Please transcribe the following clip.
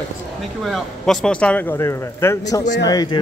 Make your way out. What's Sports Direct got to do with it? Don't touch me, do.